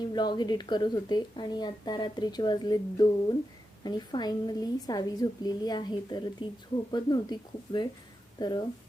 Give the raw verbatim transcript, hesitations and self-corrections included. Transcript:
मी vlog edit करत होते आणि आत्ता रात्रीचे वाजले दोन आणि फायनली सावी झोपलेली आहे. तर ती झोपत नव्हती खूप वेळ, तर.